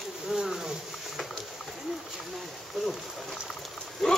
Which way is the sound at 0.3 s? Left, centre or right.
Centre.